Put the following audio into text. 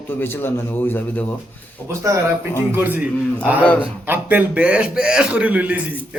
তো বেচিলাম না, ওই হিসাবে দেখো। অবস্থা খারাপ, প্যাকিং করছি। আর আপেল বেশ বেশ করে লই লিছি।